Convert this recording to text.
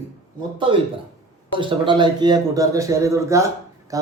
മൊത്തം വിൽപ്പന. ഇഷ്ടപ്പെട്ടാൽ ലൈക്ക് ചെയ്യുക, കൂട്ടുകാർക്ക് ഷെയർ ചെയ്ത് കൊടുക്കുക.